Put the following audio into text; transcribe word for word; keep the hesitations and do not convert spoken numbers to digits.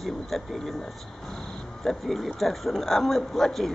Зиму топили нас. Топили так что, а мы платили.